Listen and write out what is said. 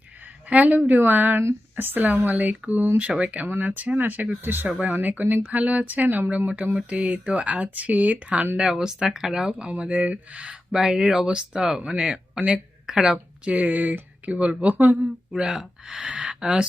Hello everyone, আসসালামু আলাইকুম। সবাই কেমন আছেন? আশা করছি সবাই অনেক অনেক ভালো আছেন। আমরা মোটামুটি তো আছি। ঠান্ডা অবস্থা খারাপ, আমাদের বাইরের অবস্থা মানে অনেক খারাপ, যে কি বলবো, পুরা।